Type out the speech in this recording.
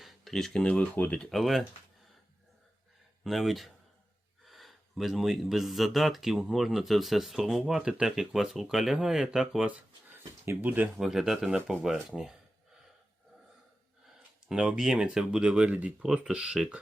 Трішки не виходить, але навіть без задатків можна це все сформувати так, як у вас рука лягає, так у вас і буде виглядати на поверхні. На об'ємі це буде виглядати просто шик.